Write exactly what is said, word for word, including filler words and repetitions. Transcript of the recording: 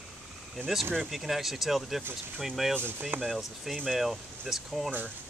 In this group, you can actually tell the difference between males and females. The female, this corner,